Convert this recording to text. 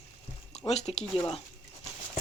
Ось такі діла.